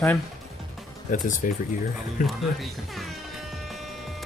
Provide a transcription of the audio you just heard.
Time. That's his favorite year. Illuminati confirmed.